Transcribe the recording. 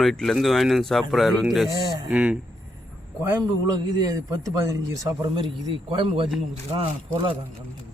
வீட்டிலேருந்து வாங்கிட்டு வந்து சாப்பிட்றாரு வெங்கடேஷ். ம். கோயம்பு இவ்வளோ இருக்குது, அது 10-15 சாப்பிட்ற மாதிரி இருக்குது. கோயம்பு அதிகமாக கொடுத்துக்கிறான், பொருளாதாரம் கம்மி.